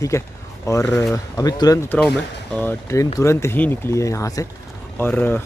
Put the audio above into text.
ठीक है। और अभी तुरंत उतरा हूँ मैं, ट्रेन तुरंत ही निकली है यहाँ से। और।